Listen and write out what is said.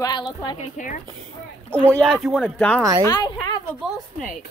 Do I look like I care? Well, yeah, if you want to die. I have a bull snake.